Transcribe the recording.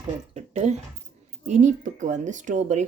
போட்டுட்டு இனிப்புக்கு வந்து ஸ்ட்ராபெரி.